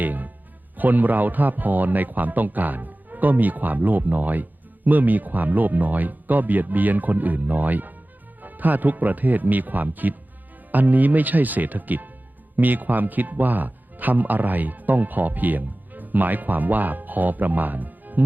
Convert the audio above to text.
ง คนเราถ้าพอในความต้องการก็มีความโลภน้อย เมื่อมีความโลภน้อยก็เบียดเบียนคนอื่นน้อย ถ้าทุกประเทศมีความคิด อันนี้ไม่ใช่เศรษฐกิจ มีความคิดว่าทำอะไรต้องพอเพียง หมายความว่าพอประมาณ